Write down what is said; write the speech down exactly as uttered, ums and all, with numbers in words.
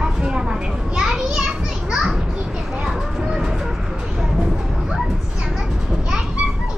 山です。やりやすいのって聞いてんだよ。そっちでやるんだよ。そっちじゃなくてやりやすい。